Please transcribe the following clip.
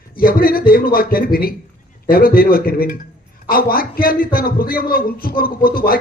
ఎవరైనా దేవుని వాక్యాన్ని విని, ఎవరైనా దేవుని వాక్యాన్ని విని ఆ వాక్యాన్ని తన హృదయంలో ఉంచుకొనకపోతూ.